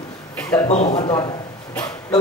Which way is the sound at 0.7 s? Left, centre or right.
Left.